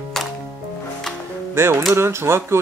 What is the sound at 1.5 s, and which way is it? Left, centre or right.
Speech, right.